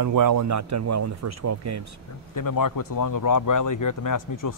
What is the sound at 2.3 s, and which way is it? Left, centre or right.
Speech, left.